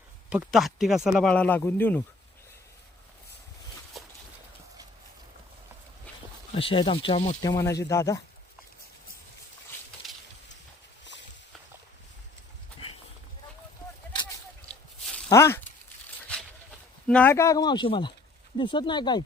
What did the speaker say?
फक्त हत्ती घासाला बाळा लागून देऊ नको. असे आहेत आमच्या मोठ्या मनाचे दादा. हा नाही काय ग मावशी, मला दिसत नाही काय.